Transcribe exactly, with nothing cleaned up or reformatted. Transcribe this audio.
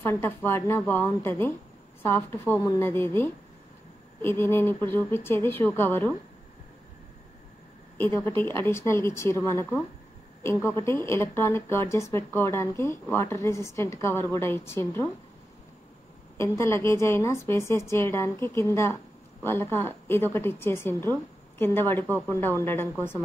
And tough వాడినా బాగుంటుంది. Soft foam ఉన్నది ఇది. ఇది నేను ఇప్పుడు చూపించేది షూ కవరు. ఇది ఒకటి అడిషనల్గా ఇచ్చిర్రు మనకు. ఇంకొకటి ఎలక్ట్రానిక్ గాడ్జెట్స్ పెట్టుకోవడానికి water resistant cover కూడా ఇచ్చిండ్రు. ఎంత లగేజ్ అయినా స్పేసియస్ చేయడానికి కింద వాళ్ళకి ఇదొకటి ఇచ్చేసిండ్రు, కింద పడిపోకుండా ఉండడం కోసం.